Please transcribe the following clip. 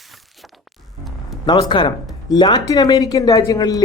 നമസ്കാരം. Latin American രാജ്യങ്ങളിൽ